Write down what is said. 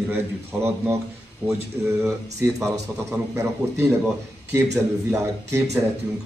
Együtt haladnak, hogy szétválaszthatatlanok, mert akkor tényleg a képzelővilág, képzeletünk.